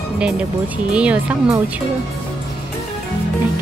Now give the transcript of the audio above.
Đèn được bố trí nhiều sắc màu chưa? Đây,